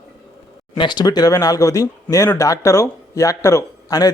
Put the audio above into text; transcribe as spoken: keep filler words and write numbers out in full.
Next bit ఇరవై నాలుగవది, నేను డాక్టరో యాక్టరో అనే.